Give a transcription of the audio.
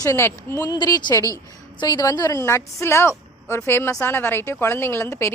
Nut முந்திரி செடி. So இது வந்து ஒரு நட்ஸில் ஒரு ஃபேமஸான வெரைட்டி. குழந்தைங்கலேருந்து பெரிய.